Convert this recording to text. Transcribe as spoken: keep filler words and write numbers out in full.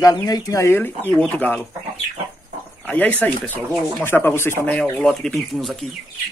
Galinhas e tinha ele e o outro galo. Aí é isso aí, pessoal. Vou mostrar pra vocês também o lote de pintinhos aqui.